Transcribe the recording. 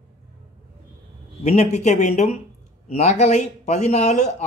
விண்ணப்பிக்க வேண்டும். நகலை 14.